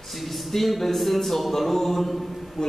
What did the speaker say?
16% of the loan will.